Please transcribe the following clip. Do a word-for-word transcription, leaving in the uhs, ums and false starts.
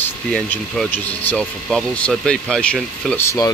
The engine purges itself of bubbles, so be patient, fill it slowly.